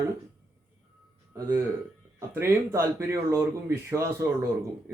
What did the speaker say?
അത് അത്രയും താല്പര്യമുള്ളവർക്കും വിശ്വാസമുള്ളവർക്കും.